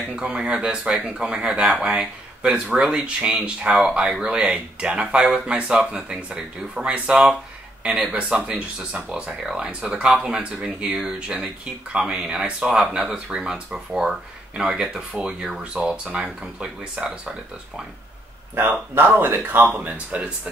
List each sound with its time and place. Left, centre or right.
0.1 s speech: centre
18.5 s speech: right